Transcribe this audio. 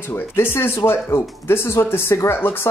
To it. This is what the cigarette looks